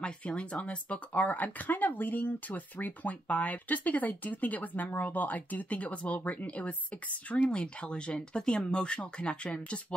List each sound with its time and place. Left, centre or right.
0.0 s speech: left
7.4 s speech: left